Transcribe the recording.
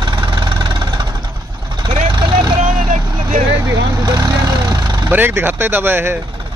Break दिखाते ही दबे है।